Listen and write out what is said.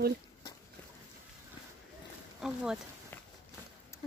Вот.